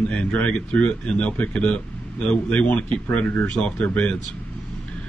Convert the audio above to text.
And drag it through it, and they'll pick it up. They want to keep predators off their beds.